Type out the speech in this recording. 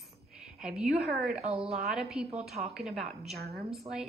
Have you heard a lot of people talking about germs lately?